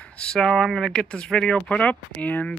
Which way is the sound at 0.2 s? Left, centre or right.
Centre.